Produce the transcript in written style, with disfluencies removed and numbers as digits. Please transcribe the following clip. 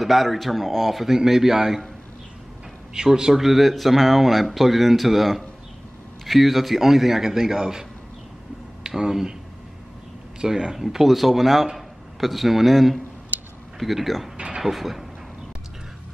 The battery terminal off. I think maybe I short-circuited it somehow when I plugged it into the fuse. That's the only thing I can think of. So yeah, we pull this old one out, put this new one in, be good to go, hopefully.